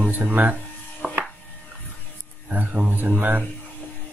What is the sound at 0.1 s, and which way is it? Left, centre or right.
Speech, right.